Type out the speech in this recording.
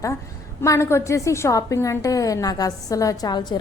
మనకు వచ్చేసి షాపింగ్ అంటే నాకు అస్సలు చాలా.